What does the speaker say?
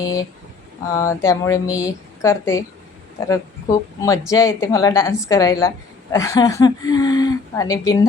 त्यामुळे मी करते. तर खूप मज्जा येते मला डान्स करायला. आणि.